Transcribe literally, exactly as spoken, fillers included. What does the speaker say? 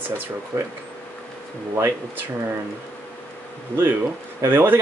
Sets real quick. The light will turn blue. Now the only thing